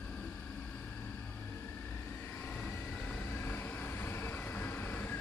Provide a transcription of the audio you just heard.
(no speech)